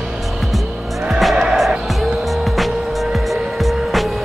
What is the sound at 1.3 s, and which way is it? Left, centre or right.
Music, centre.